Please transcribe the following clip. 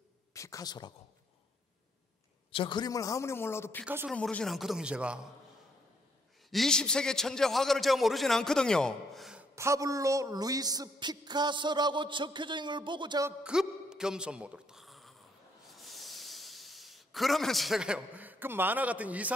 피카소라고. 제가 그림을 아무리 몰라도 피카소를 모르진 않거든요. 제가 20세기 천재 화가를 제가 모르진 않거든요. 파블로 루이스 피카소라고 적혀져 있는 걸 보고 제가 급 겸손 모드로 딱. 그러면서 제가요, 그 만화 같은 2,